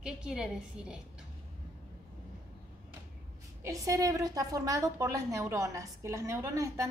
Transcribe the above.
¿Qué quiere decir esto? El cerebro está formado por las neuronas, que las neuronas están